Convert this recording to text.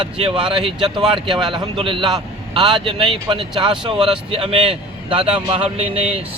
જે વારાહી જતવાડ કહેવાય. અલ્હમ્દુલિલ્લાહ, આજ નહીં પણ 400 વર્ષથી અમે દાદા મહાવલીની.